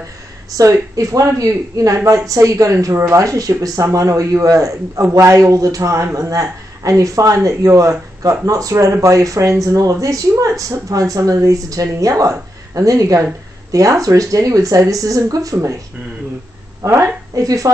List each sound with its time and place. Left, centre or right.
0.5 s speech: right
16.8 s a woman's voice: right